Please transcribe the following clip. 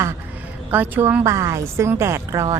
ก็ช่วงบ่ายซึ่งแดดร้อน